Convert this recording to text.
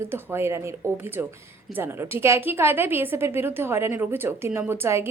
বিরুদ্ধে হয়রানির অভিযোগ জানালো। ঠিক একই কায়দায় বিএসএফ এর বিরুদ্ধে হয়রানির অভিযোগ 3 নম্বর জায়গি।